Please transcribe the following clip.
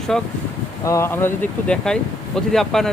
দর্শক, আমরা যদি একটু দেখাই অতিথি আপ্যায়নের।